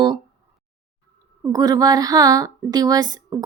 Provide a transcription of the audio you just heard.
गुरुवार हा दिवस.